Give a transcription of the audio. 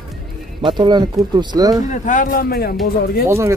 Motorlarni ko'rib turibsizlar. Mashina tayyorlanmagan bozorga. Bozorga.